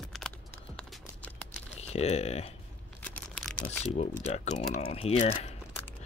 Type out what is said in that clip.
Okay, let's see what we got going on here.